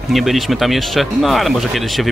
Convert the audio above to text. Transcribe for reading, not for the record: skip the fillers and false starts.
Nie byliśmy tam jeszcze, no ale może kiedyś się